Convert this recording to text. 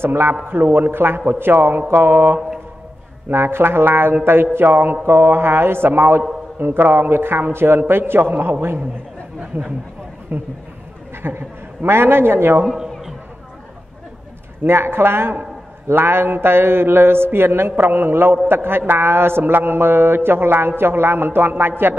សម្លាប់ខ្លួន ខ្លះក៏ចងកណា ខ្លះឡើងទៅចងកហើយ សមោចក្រងវាខំច្រើនពេក ចុះមកវិញ មែនណាញាតិញោម។ អ្នកខ្លះឡើងទៅលើស្ពានហ្នឹង ប្រុងនឹងលោតទឹក ឲ្យដើរសម្លឹងមើលចុះឡើងចុះឡើង មិនទាន់ដាច់ចិត្ត។